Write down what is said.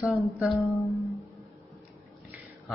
Sangtam.